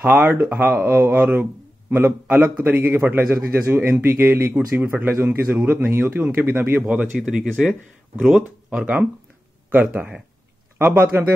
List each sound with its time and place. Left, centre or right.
0.0 s a man's voice: right
6.2 s a man's voice: right
7.2 s speech: centre
8.3 s a man's voice: centre